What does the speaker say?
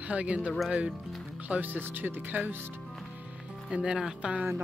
Hugging the road closest to the coast, and then I find